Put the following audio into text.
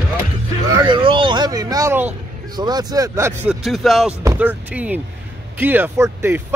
Rock and roll, heavy metal. So that's it. That's the 2013 Kia Forte.